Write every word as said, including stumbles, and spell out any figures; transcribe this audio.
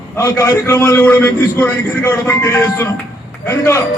ఆ కార్యక్రమాలను కూడా మేము తీసుకోవడానికి వెనుకాడమని తెలియజేస్తున్నాం. కనుక.